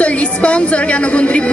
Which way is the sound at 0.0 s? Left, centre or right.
Left.